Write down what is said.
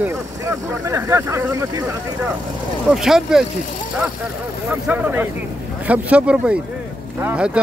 ما لحقاش 10، ما كاينش 10. وبشحال بعتي؟ 45. 45. هذا.